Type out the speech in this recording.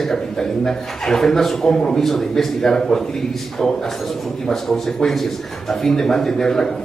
Capitalina refrenda su compromiso de investigar cualquier ilícito hasta sus últimas consecuencias, a fin de mantener la